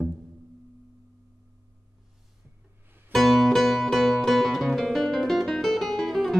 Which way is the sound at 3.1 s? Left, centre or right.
Centre.